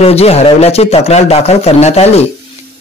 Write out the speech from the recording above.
रोजी हरवल्याची तक्रार दाखल करण्यात आली.